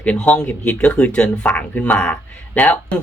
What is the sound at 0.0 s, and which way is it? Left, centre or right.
Speech, centre.